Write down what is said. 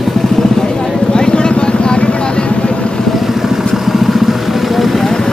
भाई थोड़ा आगे बढ़ा ले।